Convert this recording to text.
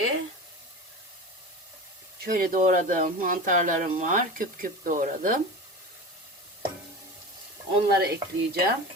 Şöyle doğradığım mantarlarım var. Küp küp doğradım. Onları ekleyeceğim.